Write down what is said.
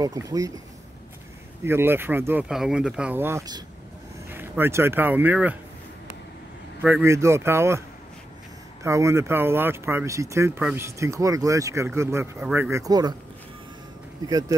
All complete. You got a left front door, power window, power locks. Right side power mirror. Right rear door power. Power window, power locks, privacy tint quarter glass. You got a good left, right rear quarter. You got the